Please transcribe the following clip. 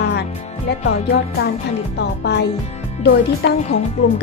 าด และต่อยอดการผลิตต่อไป โดยที่ตั้งของกลุ่ม